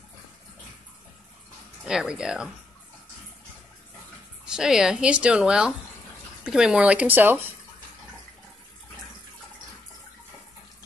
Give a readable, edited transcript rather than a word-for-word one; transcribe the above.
There we go. So yeah, he's doing well. Becoming more like himself.